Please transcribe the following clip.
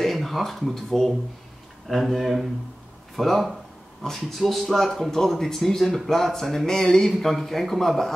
Eigen hart moeten volgen. En voilà, als je iets loslaat, komt er altijd iets nieuws in de plaats. En in mijn leven kan ik enkel maar.